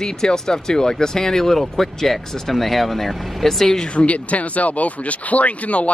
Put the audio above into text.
Detail stuff too, like this handy little QuickJack system they have in there. It saves you from getting tennis elbow from just cranking the